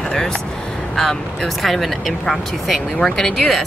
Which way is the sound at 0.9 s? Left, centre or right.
Centre.